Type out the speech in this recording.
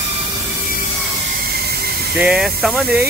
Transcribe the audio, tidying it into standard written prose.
Desta maneira.